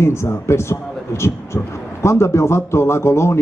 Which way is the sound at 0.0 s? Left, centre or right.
Left.